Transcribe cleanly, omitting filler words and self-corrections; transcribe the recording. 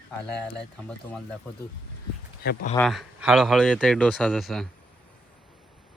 आलाय आलाय, थांबा तुम्हाला दाखवतो. हे पहा, हळूहळू येते डोसा जसा.